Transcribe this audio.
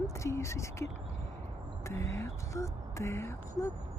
Трішечки. Тепло, тепло.